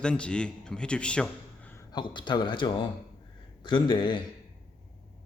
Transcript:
하든지 좀 해주십시오 하고 부탁을 하죠. 그런데.